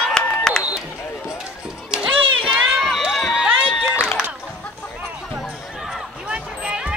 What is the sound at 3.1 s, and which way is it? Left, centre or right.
Run, centre.